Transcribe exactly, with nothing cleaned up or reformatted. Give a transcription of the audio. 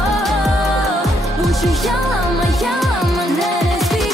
Won't you yell out my, yell out my, let us be.